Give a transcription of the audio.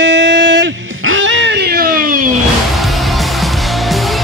Aéreo.